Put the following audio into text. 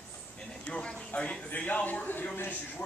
And do y'all work, your ministries work?